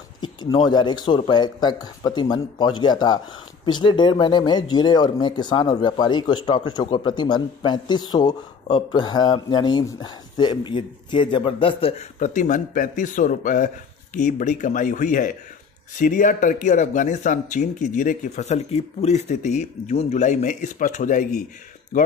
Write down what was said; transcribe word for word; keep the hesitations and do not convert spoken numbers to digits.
नौ हज़ार एक सौ रुपये तक प्रति मन पहुंच गया था। पिछले डेढ़ महीने में जीरे और में किसान और व्यापारी को स्टॉकिस्टों को प्रति मन पैंतीस सौ यानी ये ज़बरदस्त प्रति मन पैंतीस सौ रुपये की बड़ी कमाई हुई है। सीरिया, टर्की और अफगानिस्तान, चीन की जीरे की फसल की पूरी स्थिति जून जुलाई में स्पष्ट हो जाएगी।